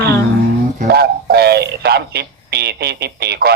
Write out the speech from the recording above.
ครับ 30 ปี 40 ปีก่อน